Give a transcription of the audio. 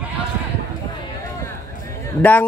Đang.